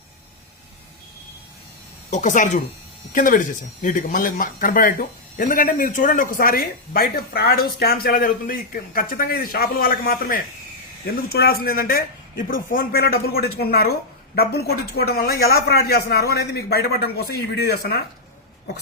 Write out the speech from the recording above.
ఒక్కసారి చూడు, కింద పెట్టి చేసాను నీట్గా మళ్ళీ కనపడేట్టు. ఎందుకంటే మీరు చూడండి ఒకసారి బయట ఫ్రాడ్ స్కామ్స్ ఎలా జరుగుతుంది. ఖచ్చితంగా ఇది షాపుల వాళ్ళకి మాత్రమే. ఎందుకు చూడాల్సింది ఏంటంటే ఇప్పుడు ఫోన్ పేలో డబ్బులు కొట్టించుకుంటున్నారు. డబ్బులు కొట్టించుకోవడం వల్ల ఎలా ఫ్రాడ్ చేస్తున్నారు అనేది మీకు బయటపడడం కోసం ఈ వీడియో చేస్తున్నా.